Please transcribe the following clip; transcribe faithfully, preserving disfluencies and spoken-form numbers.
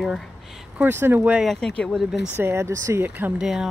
Of course, in a way, I think it would have been sad to see it come down.